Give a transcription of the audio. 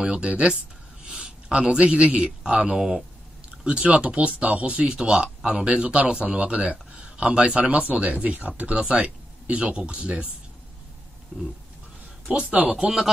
予定です。ぜひぜひ、うちわとポスター欲しい人は、便所太郎さんの枠で販売されますので、ぜひ買ってください。以上告知です。うん。ポスターはこんな感